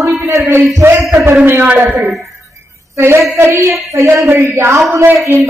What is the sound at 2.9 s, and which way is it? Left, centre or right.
A man's voice, right.